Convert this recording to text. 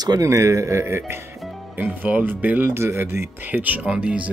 It's quite an involved build. The pitch on these